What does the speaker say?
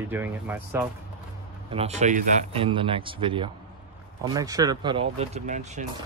Doing it myself, and I'll show you that in the next video. I'll make sure to put all the dimensions.